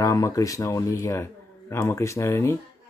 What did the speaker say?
Ramakrishna only here. Ramakrishna ni.